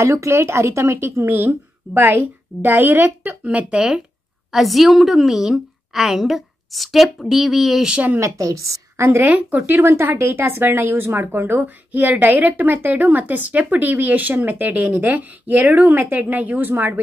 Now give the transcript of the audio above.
Calculate arithmetic mean by direct method, assumed mean and step deviation methods. ಅಂದರೆ ಕೊಟ್ಟಿರುವಂತಹ ಡೇಟಾಸ್ಗಳನ್ನ use ಮಾಡಿಕೊಂಡು here direct method ಮತ್ತು step deviation method ಏನಿದೆ, ಎರಡೂ ಮೆಥಡ್ನ use.